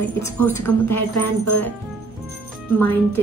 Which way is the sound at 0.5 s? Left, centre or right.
Left.